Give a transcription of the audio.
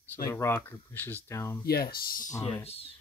So the rocker pushes down. Yes. On it.